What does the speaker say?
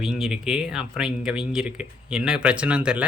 வீங்கியிருக்கு, அப்புறம் இங்கே வீங்கியிருக்கு. என்ன பிரச்சனைன்னு தெரில.